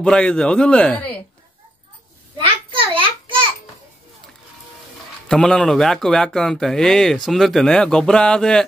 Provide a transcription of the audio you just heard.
ಗೊಬ್ಬರ ಇದು, ಹೌದಿಲ್ಲ? ತಮ್ಮನ್ನ ನೋಡು, ವ್ಯಾಕ ವ್ಯಾಕ ಅಂತ. ಏ ಸುಮ್ಮನಿರ್ತೇನೆ, ಗೊಬ್ಬರ ಅದೇ.